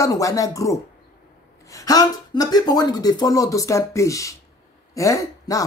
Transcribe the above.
Ne uwa na grow. And na people wey go dey follow those kind page, eh? Na.